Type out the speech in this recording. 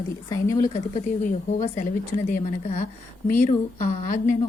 సైన్యములకు అధిపతియగు యెహోవా సెలవిచ్చునదేమనగా, మీరు ఆ ఆజ్ఞను